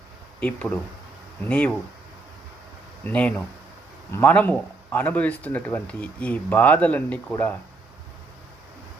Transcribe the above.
ఇప్పుడు నీవు, నేను, మనము అనుభవిస్తున్నటువంటి ఈ బాధలన్నీ కూడా.